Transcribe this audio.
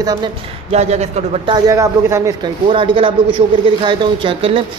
सामने। यह आ जाएगा इसका दुपट्टा आ जाएगा आप लोगों के सामने। इसका एक और आर्टिकल आप लोगों को शो करके दिखा देता हूँ, चेक कर लें।